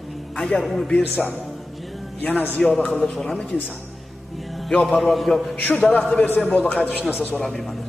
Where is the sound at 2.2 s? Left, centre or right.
Left.